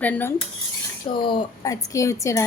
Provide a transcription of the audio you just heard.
Afternoon. তো আজকে হচ্ছে।